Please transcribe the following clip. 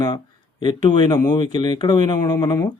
ఎటు పోయినా, మూవీకి వెళ్ళినా, ఎక్కడ పోయినా కూడా మనము.